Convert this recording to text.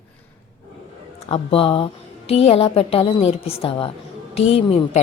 అబ్బా, టీ ఎలా పెట్టాలో నేర్పిస్తావా? టీ మేము.